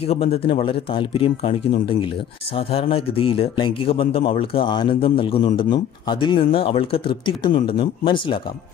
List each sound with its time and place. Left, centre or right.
0.0 s a man's voice: left